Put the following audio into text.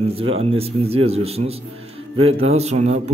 Ve anne isminizi yazıyorsunuz ve daha sonra bu